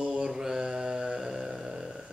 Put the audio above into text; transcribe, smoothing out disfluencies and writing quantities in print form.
Or.